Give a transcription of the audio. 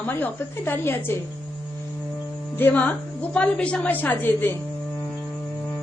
আমারই অপেক্ষায় দাঁড়িয়ে আছে। দে মা, গোপালের বেশি আমায় সাজিয়ে দে।